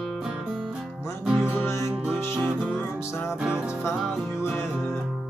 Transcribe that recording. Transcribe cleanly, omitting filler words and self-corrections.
When you languish in the rooms I built to file you in.